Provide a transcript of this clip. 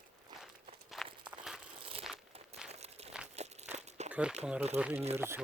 Körpınar'a doğru iniyoruz.